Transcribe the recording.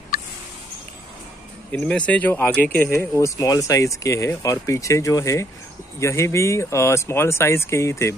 इनमें से जो आगे के हैं वो स्मॉल साइज़ के हैं और पीछे जो है यही भी स्मॉल साइज़ के ही थे।